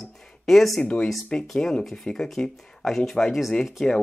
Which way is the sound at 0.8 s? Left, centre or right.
Left.